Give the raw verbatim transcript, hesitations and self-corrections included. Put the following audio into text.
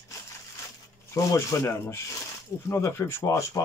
So much bananas. Open another fifth squad spot.